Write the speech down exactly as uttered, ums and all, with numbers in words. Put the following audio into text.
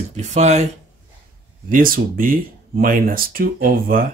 Simplify, this will be minus two over.